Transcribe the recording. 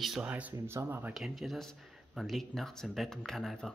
Nicht so heiß wie im Sommer, aber kennt ihr das? Man liegt nachts im Bett und kann einfach